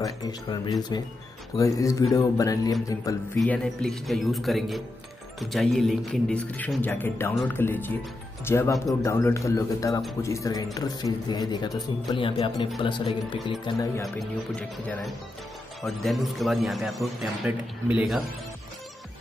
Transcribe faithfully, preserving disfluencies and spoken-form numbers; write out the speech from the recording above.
Instagram reels में। तो guys इस वीडियो को बनाने के लिए हम simple V N application का यूज़ करेंगे। तो जाइए link in description जाके डाउनलोड कर लीजिए। जब आप लोग डाउनलोड कर लोगे तब आपको कुछ इस तरह का इंटरफेस दिखाई देगा। तो सिंपल यहाँ पे आपने प्लस वाले आइकन पे क्लिक करना है, यहाँ पे न्यू प्रोजेक्ट पे जाना है और then उसके बाद यहाँ पे आपको टेम्पलेट मिलेगा।